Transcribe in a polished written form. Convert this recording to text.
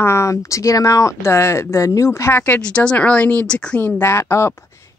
to get them out. The new package doesn't really need to clean that up.